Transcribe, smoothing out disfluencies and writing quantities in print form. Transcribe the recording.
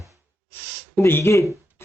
근데 이게